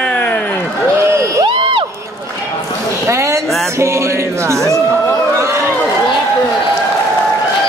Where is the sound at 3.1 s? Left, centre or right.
Right.